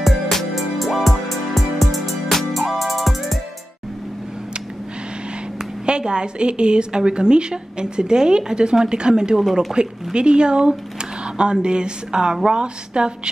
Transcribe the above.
Hey guys, it is Arika Misha, and today I just wanted to come and do a little quick video on this raw stuff.